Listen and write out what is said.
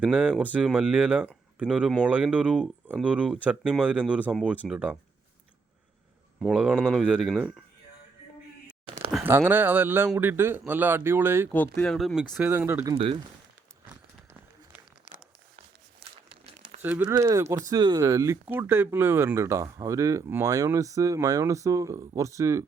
പിന്നെ കുറച്ച് മല്ലിയില, പിന്നെ ഒരു മുളകിന്റെ ഒരു എന്തോ ഒരു ചട്നി മാതിരി എന്തോ ഒരു സംഭവം വെച്ചിട്ടുണ്ട് കേട്ടോ. മുളകാണെന്നാണ് വിചാരിക്കുന്നത്. അങ്ങനെ അതെല്ലാം കൂടിയിട്ട് നല്ല അടിപൊളിയായി കൊത്തി അങ്ങോട്ട് മിക്സ് ചെയ്ത് അങ്ങോട്ട് എടുക്കുന്നുണ്ട്. പക്ഷേ ഇവരുടെ കുറച്ച് ലിക്വിഡ് ടൈപ്പിൽ വരുന്നുണ്ട് കേട്ടോ. അവർ മയോണൈസ് കുറച്ച്.